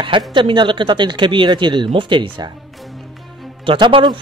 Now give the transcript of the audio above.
حتى من القطط الكبيرة المفترسة. تعتبر.